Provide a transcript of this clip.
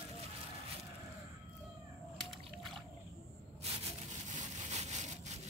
(no speech)